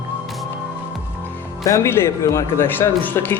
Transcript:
Ben villa yapıyorum arkadaşlar. Müstakil.